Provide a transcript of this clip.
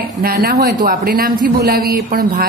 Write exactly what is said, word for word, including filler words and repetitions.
નાના હોય તો આપણે નામથી બોલાવીએ, પણ ભાઈ.